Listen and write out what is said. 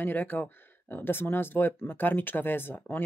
Meni rekao da smo nas dvoje karmička veza. On je